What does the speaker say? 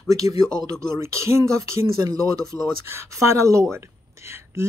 We give you all the glory, King of kings and Lord of lords. Father, Lord,